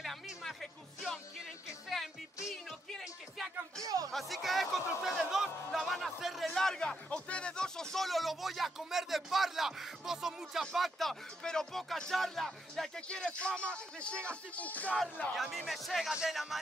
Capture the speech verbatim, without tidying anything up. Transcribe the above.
La misma ejecución, quieren que sea M V P, no quieren que sea campeón. Así que es contra ustedes dos, la van a hacer re larga. A ustedes dos yo solo los voy a comer de parla. Vos sos mucha pacta, pero poca charla. Y al que quiere fama, le llega sin buscarla. Y a mí me llega de la manera.